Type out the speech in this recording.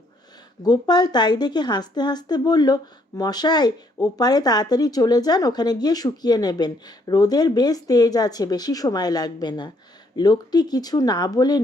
গোপাল তাই দেখে হাসতে হাসতে বলল, মশাই, ওপারে তাড়াতাড়ি চলে যান, ওখানে গিয়ে শুকিয়ে নেবেন, রোদের বেশ তেজ আছে, বেশি সময় লাগবে না। লোকটি কিছু না বলে।